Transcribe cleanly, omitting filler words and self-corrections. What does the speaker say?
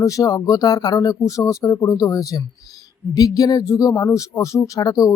মানুষের অজ্ঞতার কারণে কুসংস্কারে পরিণত হয়েছে। বিজ্ঞানের যুগেও মানুষ অসুখ সারাতে।